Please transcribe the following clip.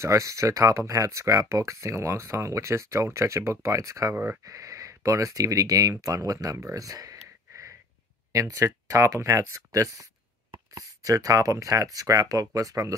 Our Sir Topham Hatt scrapbook sing-along song, which is Don't Judge a Book by Its Cover. Bonus DVD game, Fun with Numbers. In Sir Topham Hatt's Sir Topham's Hat scrapbook was from the